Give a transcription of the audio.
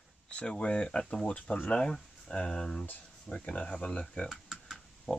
So we're at the water pump now, and we're going to have a look at what